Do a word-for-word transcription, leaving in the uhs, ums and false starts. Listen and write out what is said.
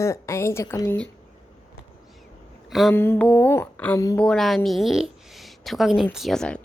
아니, 잠깐만요. 안보, 안보람이 제가 그냥 지어서 할게요.